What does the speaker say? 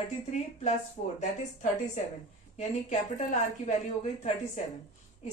33 plus 4 that is 37, यानी capital R की value हो गई 37।